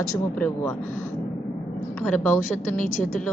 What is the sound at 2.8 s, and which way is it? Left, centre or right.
Speech, left.